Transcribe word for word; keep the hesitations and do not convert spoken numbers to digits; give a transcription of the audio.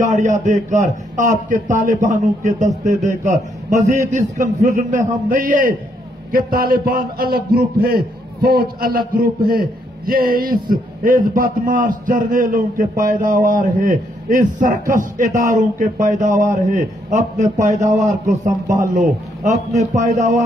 गाड़ियां देकर, आपके तालिबानों के दस्ते देकर। मजीद इस कंफ्यूजन में हम नहीं है कि तालिबान अलग ग्रुप है, फौज अलग ग्रुप है। ये इस इस बदमाश जर्नैलों के पैदावार है, इस सरकश इदारों के पैदावार है। अपने पैदावार को संभाल लो, अपने पैदावार।